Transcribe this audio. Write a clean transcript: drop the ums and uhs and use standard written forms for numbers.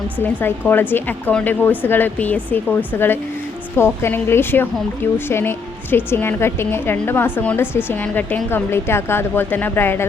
Counselling psychology, accounting കോഴ്സുകൾ, PSC കോഴ്സുകൾ, spoken English, home tuition, stitching and cutting. 2 മാസം കൊണ്ട് stitching and cutting complete ആക്കുക. അതുപോലെ തന്നെ ബ്രൈഡൽ.